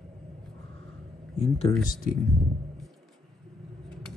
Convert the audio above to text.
Interesting.